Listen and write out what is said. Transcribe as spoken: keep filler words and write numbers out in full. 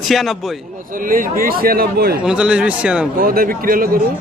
ছিয়ানব্বই। উনচল্লিশ বিশ ছিয়ানব্বই। উনচল্লিশ বিশ ছিয়ানব্বই। কত বিক্রি হলো গরু?